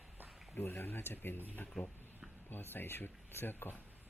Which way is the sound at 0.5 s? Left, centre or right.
Left.